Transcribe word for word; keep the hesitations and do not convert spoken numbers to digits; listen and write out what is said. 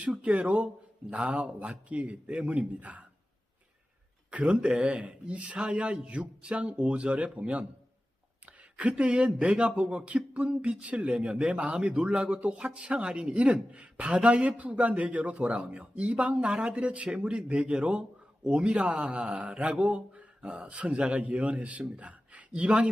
예수께로 나왔기 때문입니다. 그런데 이사야 육 장 오 절에 보면 그때에 내가 보고 기쁜 빛을 내며 내 마음이 놀라고 또 화창하리니 이는 바다의 부가 내게로 돌아오며 이방 나라들의 재물이 내게로 옴이라 라고 선지자가 예언했습니다. 이방인